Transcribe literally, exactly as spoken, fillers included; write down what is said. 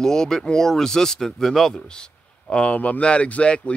Little bit more resistant than others. Um, I'm not exactly